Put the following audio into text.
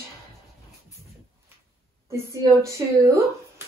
The CO2.